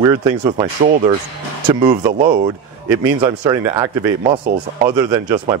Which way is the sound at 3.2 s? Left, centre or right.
Centre.